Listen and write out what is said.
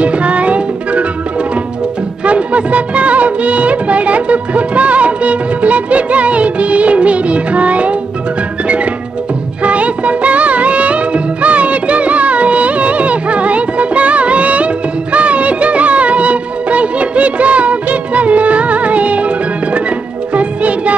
हाय हमको सताओगे बड़ा दुख पाओगे, लग जाएगी मेरी हाय। हाय सताए हाय जलाए, हाय सताए हाय जलाए, कहीं भी जाओगे कल आए। हंसेगा।